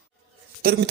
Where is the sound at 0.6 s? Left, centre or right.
Right.